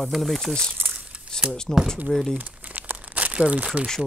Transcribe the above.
Millimeters, so it's not really very crucial.